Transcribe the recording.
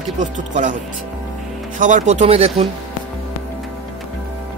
প্রস্তুত করা হচ্ছে। সবার প্রথমে দেখুন।